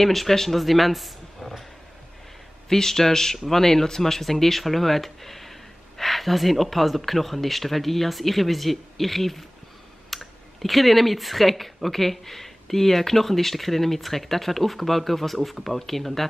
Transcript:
Deementspriechend ass et immens wichteg, wann een elo zum Beispill seng Deeg verluer huet, dass een oppasst op d'Knochendichte, well déi ass irreversibel, déi kritt een net méi zréck, ok? Déi Knochendichte kritt een net méi zréck. Dat wat ofgebaut gouf, ass ofgebaut ginn an dat.